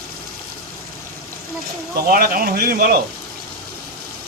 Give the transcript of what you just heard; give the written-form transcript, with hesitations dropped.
পকোড়াটা কেমন হয়েছে বলো?